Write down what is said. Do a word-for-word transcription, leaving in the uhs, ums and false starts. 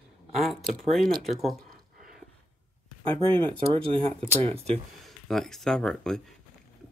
I had to pretty much record. I pretty much originally had to pretty much do like separately.